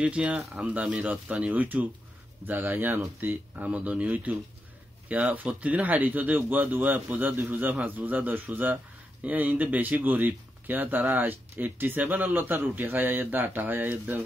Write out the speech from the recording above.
Thiañ amdani roftani óito, zaga yíanottí amodoni óito. Kiyá fottí din haçito de uggúa duwá, ek fuza, dui fuza, fañs fuza, 10 fuza, yían inde beci gorib. Kiyá tará 87 or lóta ruthi hái aiyér de, atta hái aiyér de.